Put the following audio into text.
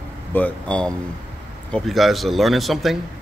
But hope you guys are learning something.